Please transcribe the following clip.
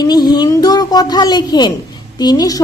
তিনি হিন্দুর কথা লেখেন। তিনি।